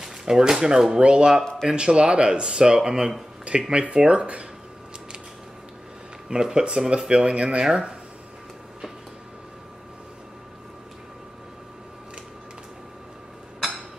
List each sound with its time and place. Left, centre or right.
0.0 s a sound: right
0.7 s speech: right
1.0 s speech: right; by 3.2 s centre
3.7 s speech: right
6.2 s speech: right
13.6 s a sound: centre